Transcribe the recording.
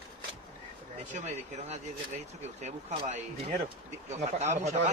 De hecho, me dijeron ayer del registro que usted buscaba ahí dinero. Que os faltaba mucha.